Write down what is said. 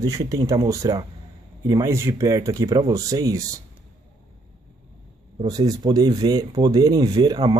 Deixa eu tentar mostrar ele mais de perto aqui para vocês. Para vocês poderem ver a